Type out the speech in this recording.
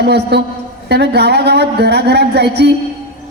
चालू असतो. त्यामुळे गावागावात घराघरात जायची.